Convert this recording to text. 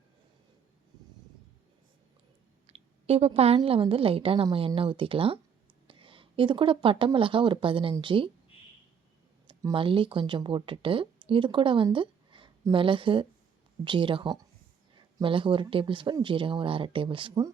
இப்போ பேனில் வந்து லைட்டாக நம்ம எண்ணெய் ஊற்றிக்கலாம். இது கூட பட்டை மிளகாய் ஒரு 15, மல்லி கொஞ்சம் போட்டுட்டு இது கூட வந்து மிளகு, ஜீரகம், மிளகு ஒரு டேபிள் ஸ்பூன், ஜீரகம் ஒரு அரை டேபிள் ஸ்பூன்.